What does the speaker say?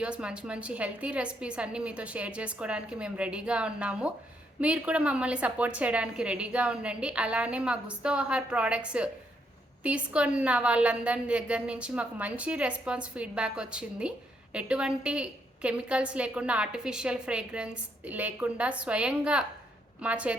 మంచి మంచి healthy recipes అన్నీ మీతో షేర్ చేసుకోవడానికి మేము రెడీగా ఉన్నాము. మీరు కూడా మమ్మల్ని సపోర్ట్ చేయడానికి రెడీగా ఉండండి. అలానే మా గుస్తో ఆహార్ ప్రోడక్ట్స్ తీసుకున్న వాళ్ళందరి దగ్గర నుంచి మాకు మంచి రెస్పాన్స్, ఫీడ్బ్యాక్ వచ్చింది. ఎటువంటి కెమికల్స్ లేకుండా, ఆర్టిఫిషియల్ ఫ్రేగ్రెన్స్ లేకుండా స్వయంగా మా చేత.